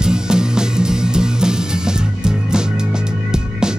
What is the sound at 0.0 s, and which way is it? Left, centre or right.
Music, right.